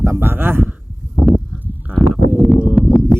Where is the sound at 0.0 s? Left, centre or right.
Centre.